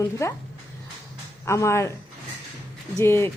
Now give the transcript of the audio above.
বন্ধুরা, আমার যে